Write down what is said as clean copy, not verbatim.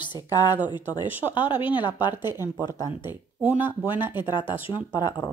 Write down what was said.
Secado y todo eso. Ahora viene la parte importante, una buena hidratación para.